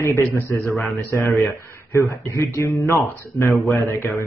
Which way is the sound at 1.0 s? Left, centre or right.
Left.